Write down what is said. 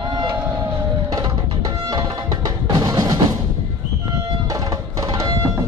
(no speech)